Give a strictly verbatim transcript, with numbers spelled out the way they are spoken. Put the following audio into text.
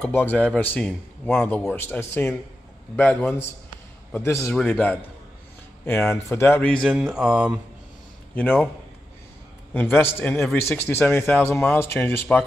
Plugs I ever seen. One of the worst. I've seen bad ones, but this is really bad. And for that reason, um, you know, invest in every sixty, seventy thousand miles, change your spark.